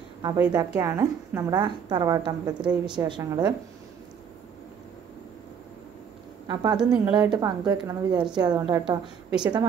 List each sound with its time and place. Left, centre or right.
0.2 s a woman's voice: centre
6.4 s a woman's voice: centre